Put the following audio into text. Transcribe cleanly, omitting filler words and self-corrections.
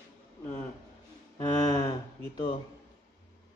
Nah, gitu.